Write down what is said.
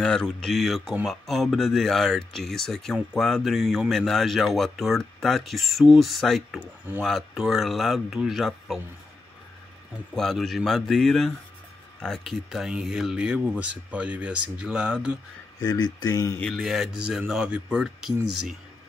O dia com uma obra de arte. Isso aqui é um quadro em homenagem ao ator Tatsuo Saito, um ator lá do Japão. Um quadro de madeira. Aqui está em relevo, você pode ver assim de lado. Ele é 19 por 15.